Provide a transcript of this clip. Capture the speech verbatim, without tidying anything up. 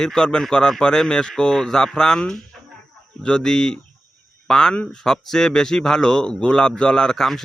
করবেন। করার পরে মেশকো জাফরান যদি পান সবচেয়ে বেশি ভালো, গোলাপ জল আর কামসি।